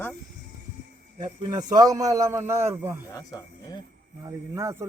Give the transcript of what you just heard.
பின்ன சோகமாக இல்லாமல் என்ன இருப்பான்? ஏன் சாமி? நாளைக்கு என்ன?